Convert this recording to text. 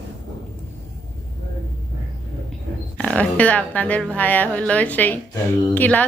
আপনাদের ভাইয়া হলো সেই ক্লাস।